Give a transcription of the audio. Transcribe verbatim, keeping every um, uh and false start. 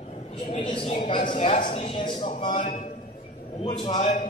Ich bitte Sie ganz herzlich jetzt nochmal Ruhe zu halten.